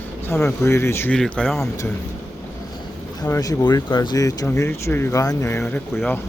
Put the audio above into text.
3월 9일이 주일일까요? 아무튼 3월 15일까지 총 일주일간 여행을 했고요.